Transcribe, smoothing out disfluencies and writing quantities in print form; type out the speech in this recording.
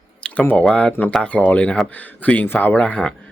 ต้องบอกว่าน้ำตาคลอเลยนะครับ คืออิงฟ้าวราหะ